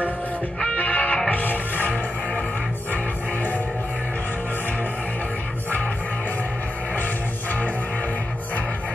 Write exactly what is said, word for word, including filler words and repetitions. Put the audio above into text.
(no speech)